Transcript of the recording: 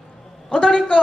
踊り子。